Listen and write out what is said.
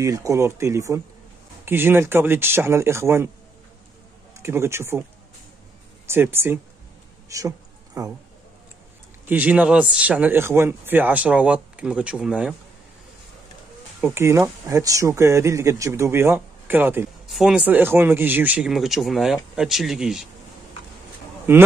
ال couleur التليفون. كيجينا الكابلي الشحن الاخوان كما كتشوفوا Type C، شو ها هو. كيجينا راس الشحن الاخوان فيه 10 واط كما كتشوفوا معايا. وكاينه هاد الشوكة هادي اللي كتجبدوا بها كراتين فونيس الاخوان، ما كيجيوش كما كتشوفوا معايا، هادشي اللي كيجي.